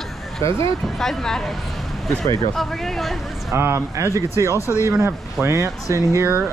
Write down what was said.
Does it? Size matters. This way, girls. Oh, we're going to go in this way. As you can see, also they even have plants in here.